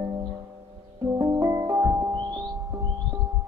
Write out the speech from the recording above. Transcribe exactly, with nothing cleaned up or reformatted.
(no speech)